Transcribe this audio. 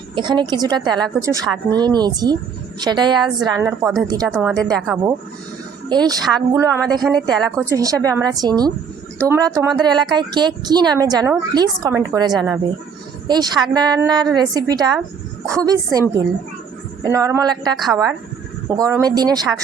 এখানে কিছুটা তেলাকচু শাক নিয়ে নিয়েছি, সেটাই আজ রান্নার পদ্ধতিটা তোমাদের দেখাবো। এই শাকগুলো আমাদের এখানে তেলাকচু হিসাবে আমরা চিনি। তোমরা তোমাদের এলাকায় কে কী নামে জানো প্লিজ কমেন্ট করে জানাবে। এই শাক রান্নার রেসিপিটা খুবই সিম্পল, নর্মাল একটা খাবার। গরমের দিনে শাক।